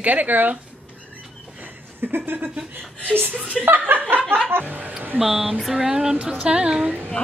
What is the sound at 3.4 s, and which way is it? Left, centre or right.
Speech, right.